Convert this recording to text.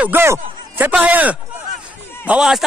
Go. Sepak ya. Bawah.